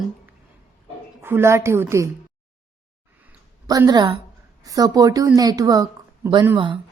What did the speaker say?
खुला ठेवते. 15. Supportive network बनवा.